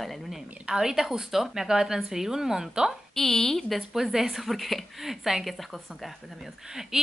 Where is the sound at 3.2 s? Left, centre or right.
Centre.